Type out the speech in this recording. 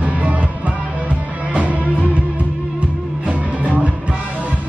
What about a thing? What about a